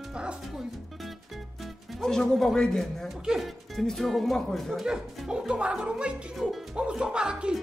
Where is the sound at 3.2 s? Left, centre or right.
Centre.